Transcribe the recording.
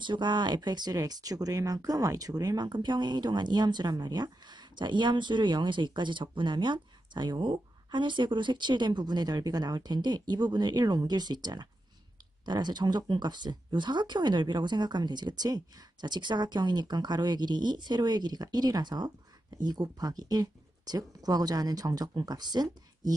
함수가 fx를 x축으로 1만큼 y축으로 1만큼 평행 이동한 이 함수란 말이야. 자, 이 함수를 0에서 2까지 적분하면 자, 요 하늘색으로 색칠된 부분의 넓이가 나올 텐데 이 부분을 1로 옮길 수 있잖아. 따라서 정적분 값은 요 사각형의 넓이라고 생각하면 되지, 그치? 자, 직사각형이니까 가로의 길이 2, 세로의 길이가 1이라서 2 곱하기 1, 즉 구하고자 하는 정적분 값은 2.